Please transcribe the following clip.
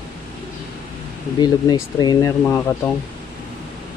Bilog na strainer mga katong.